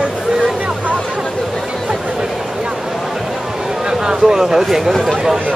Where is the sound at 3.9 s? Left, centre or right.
Centre.